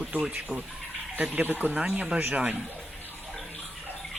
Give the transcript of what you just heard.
Куточку та для виконання бажань.